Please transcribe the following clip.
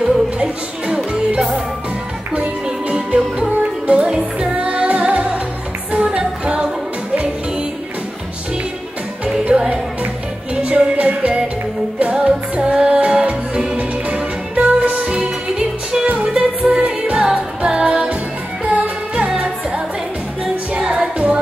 歹手的梦，规暝就困袂使，思人头会晕，心会乱，彼种感觉有够惨。拢是啉酒在做梦梦，感觉十个阁这大。